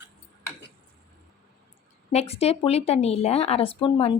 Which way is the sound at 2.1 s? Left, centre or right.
Left.